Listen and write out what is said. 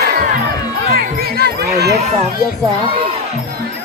เอายกสองยกสอง